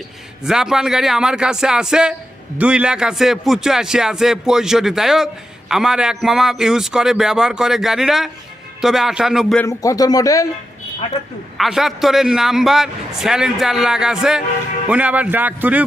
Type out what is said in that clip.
Japan গাড়ি আমার কাছে আছে, 2 লাখ আছে, 85 আছে, 65। তাই হোক, আমার এক মামা ইউজ করে, ব্যবহার করে গাড়িটা। তবে 98-এর কত মডেল? 78-এর নাম্বার, স্যালেঞ্চার লাগ আছে। উনি আবার ডাক্তারিও।